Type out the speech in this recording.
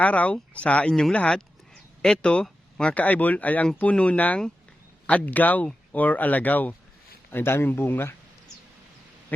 Araw sa inyong lahat. Ito, mga ka-eyeball, ay ang puno ng adgaw or alagaw. Ang daming bunga.